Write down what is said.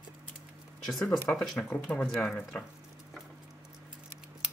Часы достаточно крупного диаметра.